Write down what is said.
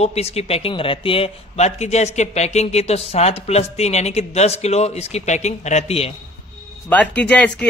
Piece की packing रहती है। बात की जाए इसके पैकिंग की तो 7 + 3 यानी कि 10 किलो इसकी पैकिंग रहती है। बात की जाए इसकी।